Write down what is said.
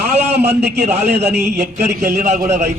చాలా మందికి రాలేదని ఎక్కడికి వెళ్ళినా కూడా.